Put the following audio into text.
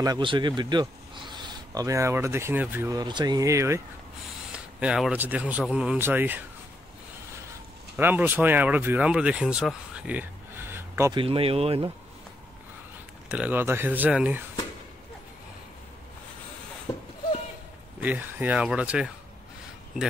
बनाएको छु कि भिडियो। अब यहाँबाट देखिने भ्यूहरू चाहिँ यही हो है। यहाँबाट चाहिँ देख्न सक्नुहुन्छ है, राम्रो छ, यहाँबाट भ्यू राम्रो देखिन्छ। ए टप हिलमै हो होइन, त्यसले गर्दाखेरि चाहिँ अनि ए यहाँबाट चाहिँ।